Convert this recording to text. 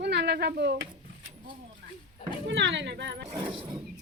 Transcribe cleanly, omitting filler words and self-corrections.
কোনালা যাবো? কোন আনে না।